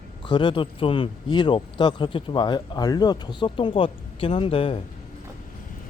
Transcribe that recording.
그래도 좀 일 없다 그렇게 좀 알려줬었던 것 같긴 한데.